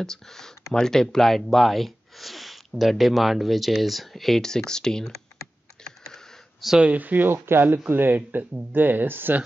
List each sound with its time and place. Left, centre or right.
0.0 s speech: centre
5.9 s computer keyboard: centre
6.8 s speech: right